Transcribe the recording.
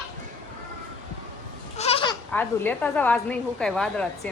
આદુ લેતા જાવ, આજ નહીં હુકાય, વાદળા જ છે.